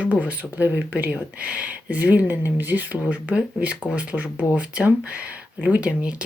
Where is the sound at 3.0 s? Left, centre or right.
Right.